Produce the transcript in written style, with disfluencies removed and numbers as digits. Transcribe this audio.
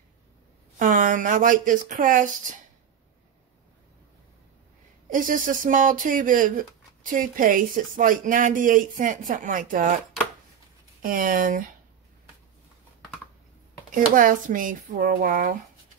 I like this Crest. It's just a small tube of toothpaste. It's like 98 cents, something like that. And it lasts me for a while.